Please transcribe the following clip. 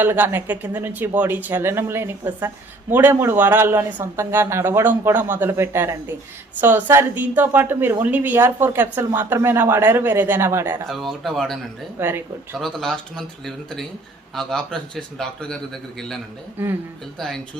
గా నెక్క కింద నుంచి బాడీ చలనం లేని పర్సన్ 3 వారాల్లోనే సొంతంగా నడవడం కూడా మొదలు పెట్టారండి. సో సార్, దీంతో పాటు మీరు only VR4 capsule మాత్రమేనా వాడారు, వేరేదైనా వాడారా? అవి ఒకటే వాడానండి. Very good. తర్వాత లాస్ట్ మంత్ 11th నాకు ఆపరేషన్ చేసిన డాక్టర్ గారి దగ్గరికి వెళ్ళానండి. వెళ్తే ఆయన.